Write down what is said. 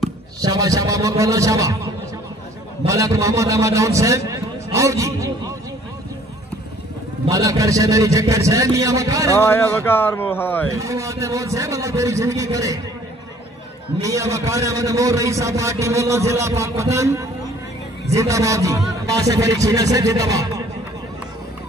शाबा शाबा मोहम्मद शाबा। Malak Mohammad Ahmad down साहब आओ जी। मलक अरशद अली जक्कर साहब मियां वकार। आया वकार मोहाय। मोर साहब अल्लाह तेरी जिंदगी करे। मियां वकार अहमद मोर रईस पार्टी मोहल्ला जिला पाकपतन जिंदाबाद जी। आसिफ अली छीना साहब जिंदाबाद।